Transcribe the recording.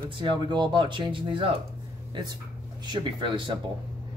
Let's see how we go about changing these out. It should be fairly simple.